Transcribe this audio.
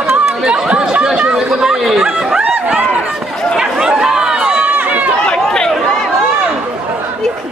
And it's Chris Cheshire in the lead.